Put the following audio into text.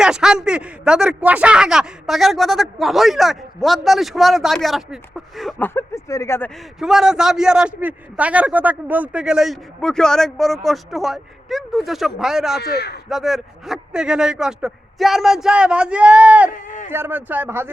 শান্তি, যাদের কষা হাগা তাদের কথা তো কবই নয়। বদনালি সমানে যাবি আর আসবি, কাছে সমানে যাবি আর আসবি, তাদের কথা বলতে গেলেই মুখে অনেক বড় কষ্ট হয়। কিন্তু যেসব ভাইয়েরা আছে যাদের হাঁটতে গেলেই কষ্ট, চেয়ারম্যান সাহেব হাজির, চেয়ারম্যান সাহেব হাজির।